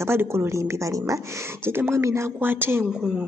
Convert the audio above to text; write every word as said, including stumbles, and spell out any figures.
Bali ku lulimbi balima, jjajja mwami n'akwata enku.